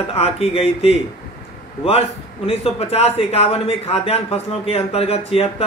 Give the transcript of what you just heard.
आंकी गई थी। वर्ष 1950-51 में खाद्यान्न फसलों के अंतर्गत 76।